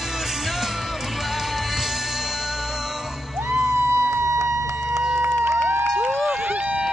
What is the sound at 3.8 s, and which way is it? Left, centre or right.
Music, right.